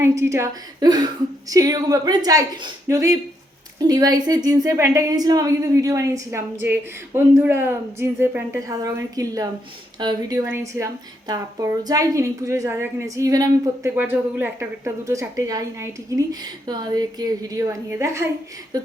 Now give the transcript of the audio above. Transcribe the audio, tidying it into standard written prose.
নাইটিটা। তো সেই রকম ব্যাপারে যাই, যদি লিভাইসের জিন্সের প্যান্টটা কিনেছিলাম, আমি কিন্তু ভিডিও বানিয়েছিলাম যে বন্ধুরা জিন্সের প্যান্টটা সাদা রঙের কিনলাম, ভিডিও বানিয়েছিলাম। তারপর যাই কিনি পুজোয় যা যা কিনেছি, ইভেন আমি প্রত্যেকবার যতগুলো একটা একটা দুটো চারটে যাই নাইটি কিনি তোমাদেরকে ভিডিও বানিয়ে দেখাই। তো।